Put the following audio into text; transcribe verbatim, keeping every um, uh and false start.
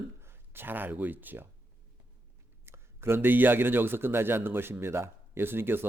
잘 알고 있죠. 그런데 이야기는 여기서 끝나지 않는 것입니다. 예수님께서.